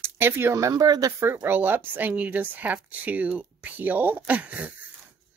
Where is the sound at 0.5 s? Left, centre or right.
Right.